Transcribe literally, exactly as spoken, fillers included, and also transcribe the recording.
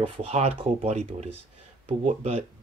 For hardcore bodybuilders. But what? But.